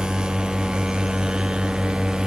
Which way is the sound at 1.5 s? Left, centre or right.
Centre.